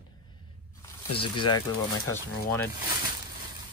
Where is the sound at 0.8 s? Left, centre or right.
Centre.